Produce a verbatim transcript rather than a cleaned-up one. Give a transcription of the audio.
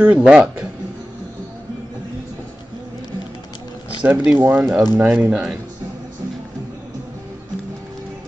Luck. seventy-one of ninety-nine.